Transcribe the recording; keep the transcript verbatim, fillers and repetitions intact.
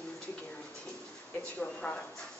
To guarantee. It's your product.